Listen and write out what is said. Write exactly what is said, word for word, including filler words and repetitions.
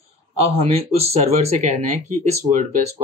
अब हमें उस सर्वर से कहना है कि इस वर्डप्रेस को।